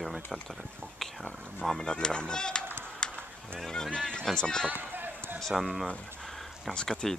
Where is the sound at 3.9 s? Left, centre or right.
Centre.